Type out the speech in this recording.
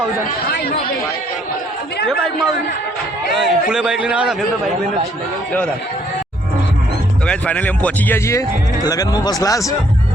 એ બાઇકમાં આવ્યું, વિપુલે બાઇક લઈને આવ્યા, અમે તો બાઇક લઈને જ છીએ. લેવા. તો ગાઈસ, ફાઇનલી અમે પહોંચી ગયા છીએ લગ્નમાં, ફર્સ્ટ ક્લાસ.